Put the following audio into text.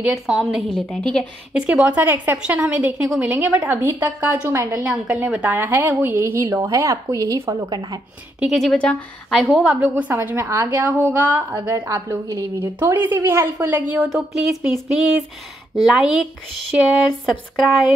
Form नहीं लेते हैं, ठीक है। इसके बहुत सारे एक्सेप्शन हमें देखने को मिलेंगे, बट अभी तक का जो मेंडल ने अंकल ने बताया है वो यही लॉ है, आपको यही फॉलो करना है, ठीक है जी बच्चा। I hope आप लोगों को समझ में आ गया होगा। अगर आप लोगों के लिए वीडियो थोड़ी सी भी हेल्पफुल लगी हो तो please please please like, share, subscribe।